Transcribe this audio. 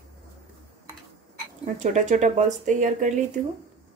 और छोटा छोटा बॉल्स तैयार कर लेती हूँ।